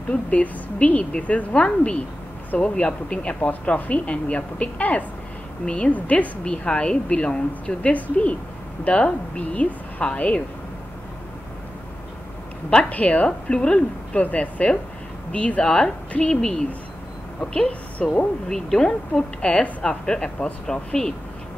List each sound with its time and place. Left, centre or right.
0.1 s a woman's voice: left
3.3 s a woman's voice: left
12.6 s a woman's voice: left
13.5 s a woman's voice: centre
18.5 s speech: centre
19.4 s a woman's voice: left